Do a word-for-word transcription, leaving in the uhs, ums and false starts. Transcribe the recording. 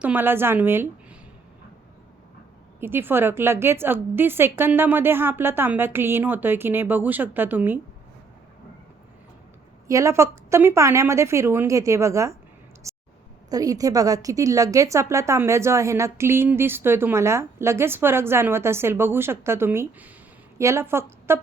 तुम्हाला जाणवेल किती फरक लगेच अगदी सेकंदामध्ये हा आपला तांब्या क्लीन होतोय की नाही बघू शकता तुम्ही. याला फक्त मी पाण्यामध्ये फिरवून घेते बघा. तर इथे बघा किती लगेच आपला तांब्या जो आहे ना क्लीन दिसतोय, तुम्हाला लगेच फरक जाणवत असेल, बघू शकता तुम्ही. याला फक्त.